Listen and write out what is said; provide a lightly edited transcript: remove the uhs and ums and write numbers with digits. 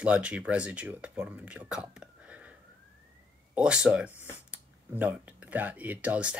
Sludgy residue at the bottom of your cup. Also, note that it does